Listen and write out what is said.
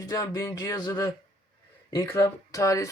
Birinci yazılı İnkılap Tarihi.